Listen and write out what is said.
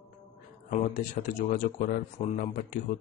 আমাদের সাথে যোগাযোগ করার ফোন নাম্বারটি হচ্ছে।